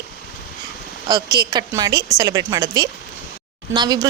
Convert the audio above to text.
Cake cut ಮಾಡಿ celebrate ಮಾಡಿದ್ವಿ ನಾವಿಬ್ಬರು.